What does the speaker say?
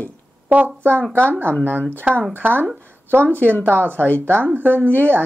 ပွၵ်ႉၸၢင်ႉၵၢၼ်း ဢမ်ႇၼၼ် ၶျၢင်ႉၶၢၼ်း ၸွမ်းသဵၼ်ႈတႃႈသၢႆတၢင်း ႁိူၼ်းယေးဢၼ်